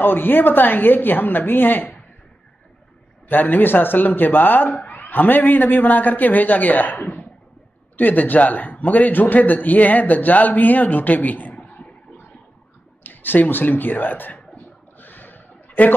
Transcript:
और ये बताएंगे कि हम नबी हैं, प्यारे नबी सल्लल्लाहु अलैहि वसल्लम के बाद हमें भी नबी बना करके भेजा गया है। तो ये दज्जाल हैं, मगर ये झूठे ये हैं, दज्जाल भी हैं और झूठे भी हैं। सही मुस्लिम की रिवायत है। एक।